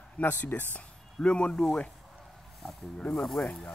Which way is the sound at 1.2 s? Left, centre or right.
Left.